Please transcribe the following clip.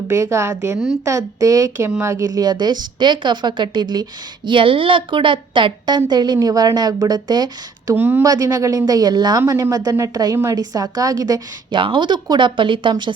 ಬೇಗ ಅದೆಂಥದ್ದೇ ಕೆಮ್ಮಾಗಿರಲಿ, ಅದೆಷ್ಟೇ ಕಫ ಕಟ್ಟಿರಲಿ, ಎಲ್ಲ ಕೂಡ ತಟ್ಟಂತೇಳಿ ನಿವಾರಣೆ ಆಗಿಬಿಡುತ್ತೆ. ತುಂಬ ದಿನಗಳಿಂದ ಎಲ್ಲ ಮನೆ ಮದ್ದನ್ನು ಟ್ರೈ ಮಾಡಿ ಸಾಕಾಗಿದೆ, ಯಾವುದು ಕೂಡ ಫಲಿತಾಂಶ.